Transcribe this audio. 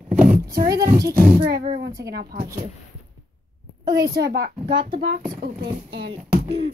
Sorry that I'm taking forever. One second, I'll pause you. Okay, so I got the box open, and